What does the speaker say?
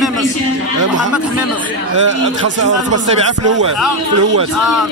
محمد حميمس. دخلت الرتبة السابعة في الهوات.